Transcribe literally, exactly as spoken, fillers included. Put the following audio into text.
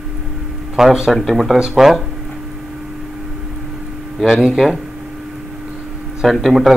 Five centimetre square, यानी कि centimetre.